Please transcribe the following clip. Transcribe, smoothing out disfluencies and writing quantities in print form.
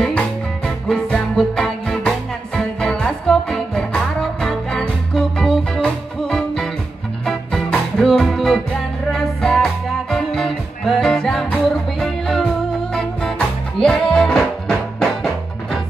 Ku sambut pagi dengan segelas kopi beraromakan kupu-kupu. Runtuhkan rasa kaku bercampur pilu. Yeah.